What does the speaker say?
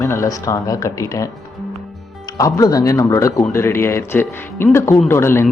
நல்லா ஸ்ட்ராங்காக கட்டிட்டேன். அவ்வளோதாங்க, நம்மளோட கூண்டு ரெடி ஆயிடுச்சு. இந்த கூண்டோட லென்த்.